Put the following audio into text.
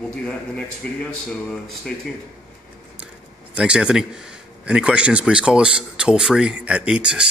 We'll do that in the next video, so stay tuned. Thanks, Anthony. Any questions, please call us toll free at 8.